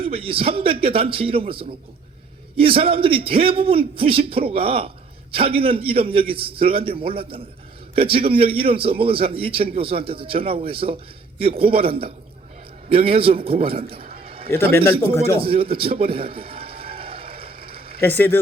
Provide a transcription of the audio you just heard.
이 300개 단체 이름을 써놓고 이 사람들이 대부분 90%가 자기는 이름 여기 들어간 줄 몰랐다는 거야. 그러니까 지금 여기 이름 써먹은 사람 이천 교수한테도 전화하고 해서 이게 고발한다고. 명예훼손 고발한다고. 일단 맨날 뻥카죠. 고발해서 저것도 처벌해야 돼. 헤세드.